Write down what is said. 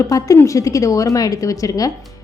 10 நிமிஷத்துக்கு இதை ஓரமாக எடுத்து வச்சுருங்க.